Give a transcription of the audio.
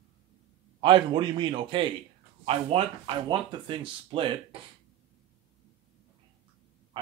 Ivan, what do you mean? Okay, I want the thing split.